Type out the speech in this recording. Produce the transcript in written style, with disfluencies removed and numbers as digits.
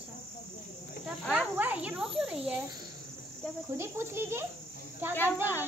तब क्या हुआ है, ये रो क्यों रही है? क्या खुद ही पूछ लीजिए क्या हुआ?